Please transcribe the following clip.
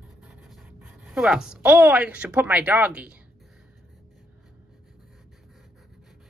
Who else? Oh, I should put my doggy.